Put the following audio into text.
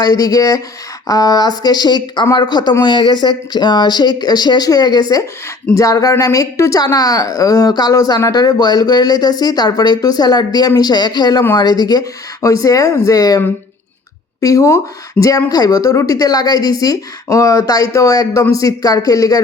এদিকে আজকে শেক আমার খতম হয়ে গেছে, শেক শেষ হয়ে গেছে, যার কারণে আমি একটু চানা, কালো চানাটারে বয়েল করে লইতেছি, তারপরে একটু স্যালাড দিয়ে মিশাইয়া খাইলাম। আর এদিকে হইছে যে পিহু জ্যাম খাইব, তো রুটিতে লাগাই দিছি, তাই তো একদম চিৎকার খেলিগা।